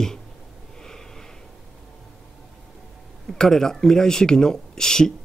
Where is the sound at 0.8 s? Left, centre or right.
Centre.